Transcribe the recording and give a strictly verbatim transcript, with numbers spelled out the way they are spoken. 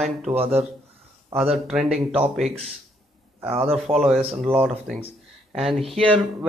To other other trending topics, other followers, and a lot of things. And here.